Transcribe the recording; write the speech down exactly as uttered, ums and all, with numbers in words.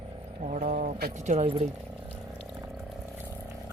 ഓടാ, പറ്റിച്ചടാ ഇവിടെ.